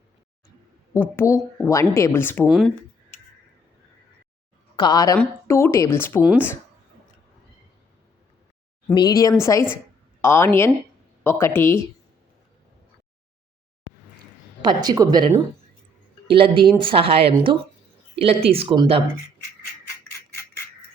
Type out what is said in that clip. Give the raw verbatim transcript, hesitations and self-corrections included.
ఉప్పు one table spoon, కారం two tablespoons, medium size onion ఒకటి. పచ్చి కొబ్బరిను ఇలా దీని సహాయంతో ఇలా తీసుకుందాం.